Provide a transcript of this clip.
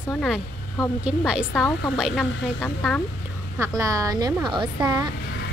Số này 0976 075 288, hoặc là nếu mà ở xa.